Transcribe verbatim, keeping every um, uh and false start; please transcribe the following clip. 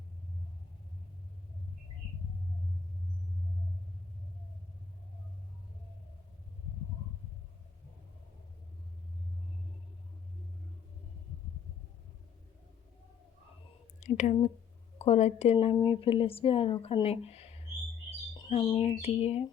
এটা আমি কড়াইতে নামিয়ে ফেলেছি, আর ওখানে নামিয়ে দিয়ে।